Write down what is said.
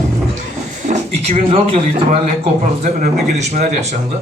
2004 yılı itibariyle kooperatifte önemli gelişmeler yaşandı.